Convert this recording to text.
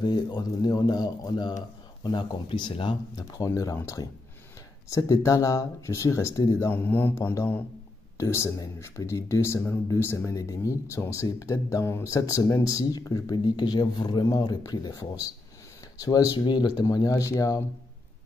Ordonné, on a accompli cela, après on est rentré. Cet état-là, je suis resté dedans au moins pendant 2 semaines. Je peux dire 2 semaines ou 2 semaines et demie. C'est peut-être dans cette semaine-ci que je peux dire que j'ai vraiment repris les forces. Si vous avez suivi le témoignage, il y a